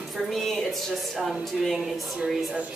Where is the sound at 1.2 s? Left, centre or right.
Centre.